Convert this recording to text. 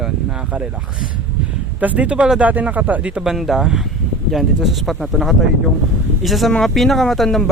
Nakaka-relax. Tapos dito pala dati dito banda, yan, dito sa spot na to, nakatayo yung isa sa mga pinakamatandang